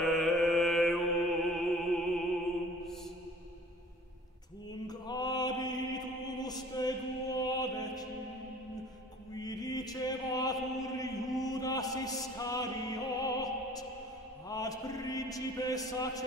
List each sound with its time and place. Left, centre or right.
0.0 s mantra: centre
4.8 s mantra: centre
9.3 s chant: centre
13.2 s music: centre
14.5 s a sound: centre